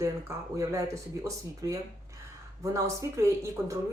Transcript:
ДНК, уявляєте собі, освітлює. Вона освітлює і контролює.